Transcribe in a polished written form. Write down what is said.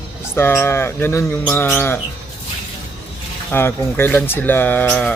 Basta ganun yung mga kung kailan sila.